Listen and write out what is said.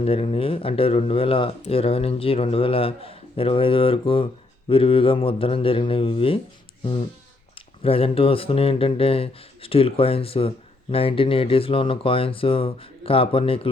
జరిగినాయి. అంటే 2020 నుంచి 2025 వరకు విరివిగా ముద్రణ జరిగినవి ఇవి. ప్రజెంట్ వస్తున్నాయి ఏంటంటే స్టీల్ కాయిన్స్. 1980స్లో ఉన్న coins copper nickel.